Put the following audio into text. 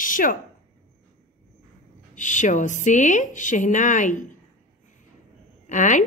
श से शहनाई। एंड।